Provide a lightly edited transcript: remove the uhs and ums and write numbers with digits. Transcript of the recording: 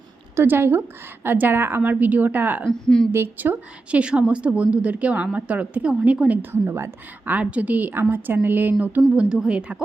তো যাই হোক, যারা আমার ভিডিওটা দেখছো সে সমস্ত বন্ধুদেরকেও আমার তরফ থেকে অনেক অনেক ধন্যবাদ। আর যদি আমার চ্যানেলে নতুন বন্ধু হয়ে থাকো।